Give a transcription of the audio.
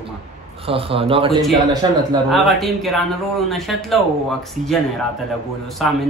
ښه، نو هغه ټایم کې نشه نه تله؟ هغه ټایم کې رانه ورو نشه تله او اکسیجن یې راته لګولو، ساه مې.